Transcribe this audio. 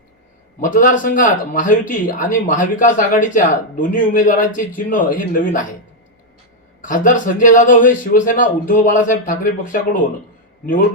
मतदारसंघात महायुती आणि महाविकास आघाडीच्या दोन्ही उमेदवारांचे चिन्ह हे नवीन आहे. खासदार संजय जाधव हे शिवसेना उद्धव बाळासाहेब ठाकरे पक्षाकडून निवडणूक.